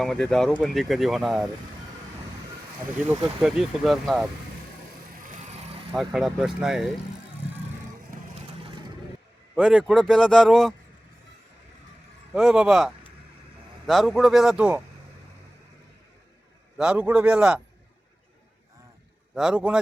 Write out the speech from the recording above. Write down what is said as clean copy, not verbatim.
मध्ये दारूबंदी कधी होणार आणि ही लोक कधी सुधारणार, हा खडा प्रश्न आहे. अरे, कुठं पेला दारू? अय बाबा, दारू कुठं पेला तू? दारू कुठं पेला? दारू कोणा?